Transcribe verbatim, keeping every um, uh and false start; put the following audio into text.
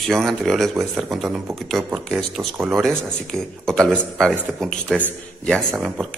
Anterior les voy a estar contando un poquito de por qué estos colores, así que, o tal vez para este punto ustedes ya saben por qué.